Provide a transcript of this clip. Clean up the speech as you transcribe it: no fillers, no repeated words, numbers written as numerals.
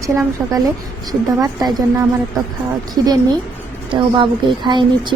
ছিলাম সকালে সিদ্ধ ভাত, তাই জন্য আমার এত খিদে নেই, তো বাবুকেই খাইয়ে নিচ্ছি।